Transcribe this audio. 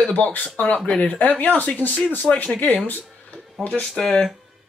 The box unupgraded. Yeah, so you can see the selection of games. I'll just